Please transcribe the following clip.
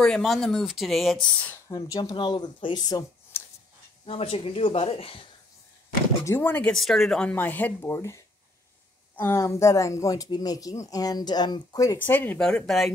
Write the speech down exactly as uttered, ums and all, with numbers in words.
Sorry, I'm on the move today. It's I'm jumping all over the place, so not much I can do about it. I do want to get started on my headboard um, that I'm going to be making, and I'm quite excited about it, but I